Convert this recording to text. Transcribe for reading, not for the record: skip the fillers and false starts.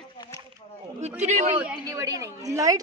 इतनी बड़ी नहीं। लाइट।